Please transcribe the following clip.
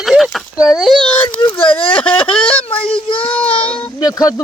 કરે શું કરે, મરી ગયો. દેખાતું.